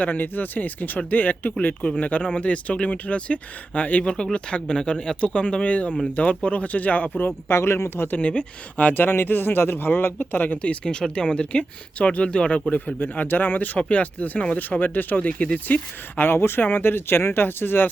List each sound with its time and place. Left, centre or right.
0.0 s speech: left
4.0 s speech: centre
7.4 s speech: left
8.1 s speech: left
8.9 s speech: left
11.1 s speech: centre
13.0 s speech: left